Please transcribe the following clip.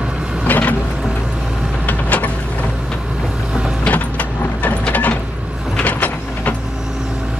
(no speech)